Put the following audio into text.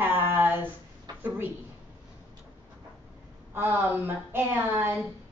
Has 3. And